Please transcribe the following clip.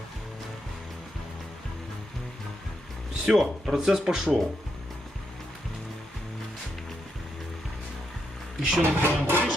Все, процесс пошел. Еще накрываем крышкой.